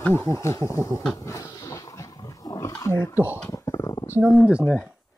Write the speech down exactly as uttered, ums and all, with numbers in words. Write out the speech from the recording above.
えっと、ちなみにですね、